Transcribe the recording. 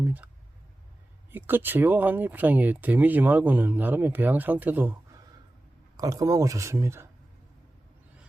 이 끝에 요 한 잎장의 데미지 말고는 나름의 배양 상태도 깔끔하고 좋습니다.